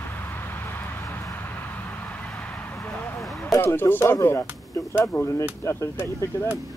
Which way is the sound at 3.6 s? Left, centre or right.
Left.